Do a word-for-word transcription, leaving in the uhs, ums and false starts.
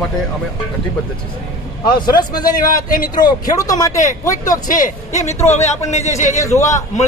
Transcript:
માટે અમે કટિબદ્ધ છીએ. સરસ મજાની વાત એ મિત્રો, ખેડૂતો માટે કોઈક તો છે એ મિત્રો હવે આપણને જે છે એ જોવા મળે.